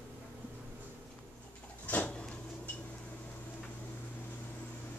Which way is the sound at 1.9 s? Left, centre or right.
Centre.